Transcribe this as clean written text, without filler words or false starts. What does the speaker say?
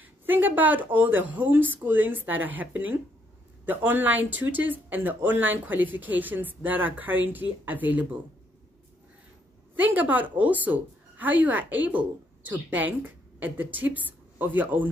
Think about all the homeschoolings that are happening, the online tutors and the online qualifications that are currently available. Think about also how you are able to bank at the tips of your own.